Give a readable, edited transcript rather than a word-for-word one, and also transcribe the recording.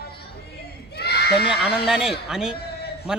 त्यांनी आनंदाने आणि.